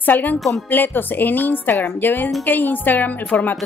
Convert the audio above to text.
salgan completos en Instagram. Ya ven que Instagram el formato